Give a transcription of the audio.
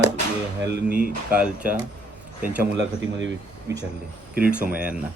ह्यांनी कालच्या त्यांच्या मुलाखतीमध्ये विचारले किरीट सोमय्या यांना.